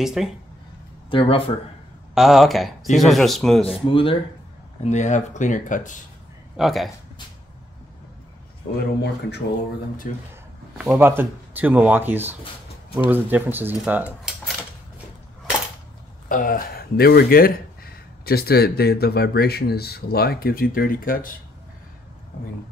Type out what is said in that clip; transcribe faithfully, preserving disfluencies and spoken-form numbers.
These three? They're rougher. Oh, okay. So these, these ones are smoother. Smoother, and they have cleaner cuts. Okay. A little more control over them too. What about the two Milwaukees? What were the differences you thought? Uh, they were good. Just the, the, the vibration is a lot. It gives you dirty cuts. I mean,